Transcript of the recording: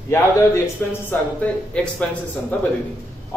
ಯಾವ್ದಾವ್ದು expenses ಆಗುತ್ತೆ expenses ಅಂತ ಬರೀರಿ.